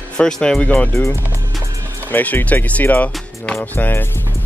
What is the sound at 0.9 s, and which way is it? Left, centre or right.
Speech, left.